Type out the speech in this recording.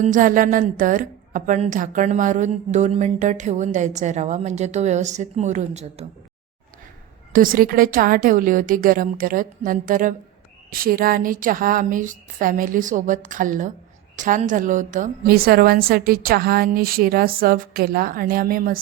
झाल्यानंतर आपण झाकण मारून 2 मिनटं ठेवून द्यायचा आहे रवा, म्हणजे तो व्यवस्थित मुरून जातो. दुसरीकडे चहा ठेवली होती गरम करत. नंतर शिरा आणि चहा आम्ही फॅमिलीसोबत खाल्लं, छान झालं होतं. मी सर्वांसाठी चहा आणि शिरा सर्व केला आणि आम्ही मस्त.